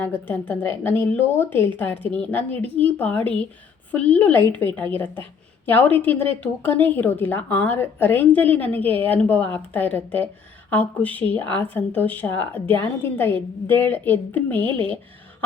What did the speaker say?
ಆಗುತ್ತೆ ಅಂತಂದರೆ, ನಾನು ಎಲ್ಲೋ ತೇಲ್ತಾ ಇರ್ತೀನಿ. ನನ್ನ ಇಡೀ body full light weight ಆಗಿರುತ್ತೆ. ಯಾವ ರೀತಿ ಅಂದರೆ ತೂಕನೇ ಇರೋದಿಲ್ಲ. ಆ ರೇಂಜಲ್ಲಿ ನನಗೆ ಅನುಭವ ಆಗ್ತಾ ಇರುತ್ತೆ. ಆ ಖುಷಿ, ಆ ಸಂತೋಷ, ಧ್ಯಾನದಿಂದ ಎದ್ದ ಮೇಲೆ.